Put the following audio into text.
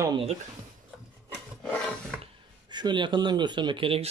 Tamamladık. Şöyle yakından göstermek gerekirse.